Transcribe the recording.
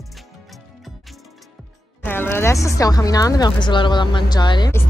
Ok, allora adesso stiamo camminando, abbiamo preso la roba da mangiare e